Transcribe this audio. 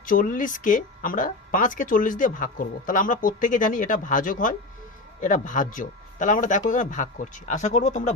40কে আমরা 5কে 40 দিয়ে ভাগ করব। তাহলে আমরা প্রত্যেকে জানি এটা ভাজক হয়, এটা ভাজ্য। তাহলে আমরা দেখো এখানে ভাগ করছি, আশা করব তোমরা।